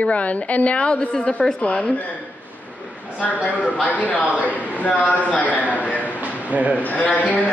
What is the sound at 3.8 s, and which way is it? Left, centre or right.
A man's voice, left.